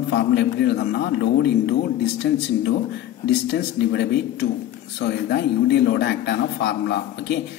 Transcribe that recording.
Formula எப்படி எழுதணும்னா load into distance into distance divide by 2. So இதுதான் UDL load act ஆன formula. Okay.